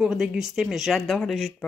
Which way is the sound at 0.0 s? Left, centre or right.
Centre.